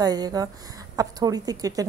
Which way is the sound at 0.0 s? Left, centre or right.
Centre.